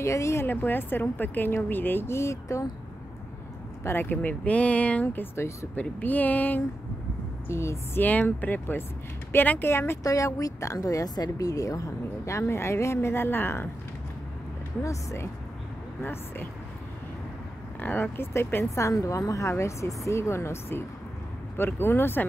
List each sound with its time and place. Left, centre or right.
0.0 s a woman's voice: left
0.5 s a woman's voice: left
3.8 s a woman's voice: left
5.0 s speech: left
5.8 s a woman's voice: left
7.4 s speech: left
8.0 s a woman's voice: left
10.0 s a woman's voice: left
14.8 s a woman's voice: left
16.0 s speech: left
17.7 s speech: left
18.9 s a woman's voice: left